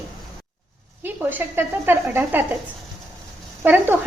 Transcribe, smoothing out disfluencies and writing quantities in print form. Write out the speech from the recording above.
ही पोषक तत्व तर आढळतातच, परंतु.